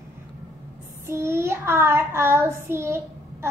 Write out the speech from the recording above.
C-R-O-C-O-D-I-L-E.